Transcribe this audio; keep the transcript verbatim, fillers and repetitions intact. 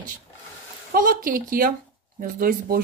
Coloquei aqui, ó, meus dois bojos.